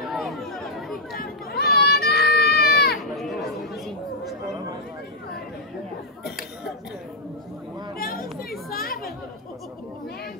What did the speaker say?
Vocês sabem?